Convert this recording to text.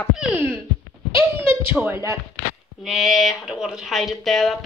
In the toilet. Nah, I don't want to hide it there. That'd